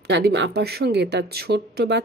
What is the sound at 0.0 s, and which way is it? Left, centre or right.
Speech, right.